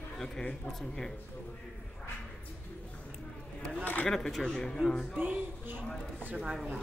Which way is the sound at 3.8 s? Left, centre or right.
Left.